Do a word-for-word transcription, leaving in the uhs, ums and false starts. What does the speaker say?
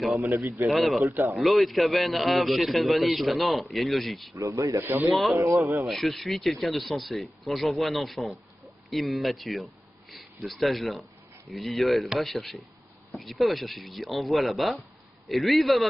À mon avis, il devait être dans le coltard. Lo itkaven av shechenvani. Non, il y a une logique. Le lendemain, il a fermé. Moi, Ouais, ouais, ouais. je suis quelqu'un de sensé. Quand j'envoie un enfant immature de cet âge-là, je lui dis Yoël, va chercher. Je dis pas va chercher, je lui dis envoie là-bas, et lui il va.